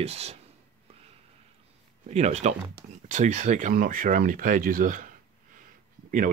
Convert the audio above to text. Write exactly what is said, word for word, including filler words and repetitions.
It's, you know, it's not too thick. I'm not sure how many pages are, you know,